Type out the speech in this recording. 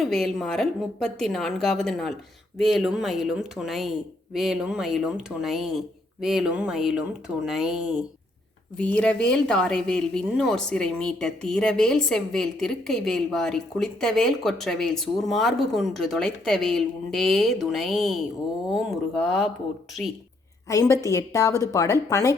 வேல்மாறல் 34வது நாள். வேலும் மயிலும் துணை, வேலும் மயிலும் துணை, வேலும் மயிலும் துணை. வீரவேல் தாரைவேல் விண்ணோர் சிறை மீட்ட தீரவேல் செவ்வேல் திருக்கைவேல் வாரி குளித்தவேல் கொற்றவேல் சூர்மார்பு குன்று தொலைத்தவேல் உண்டே துணை. ஓம் முருகா போற்றி. 58வது பாடல். பனை.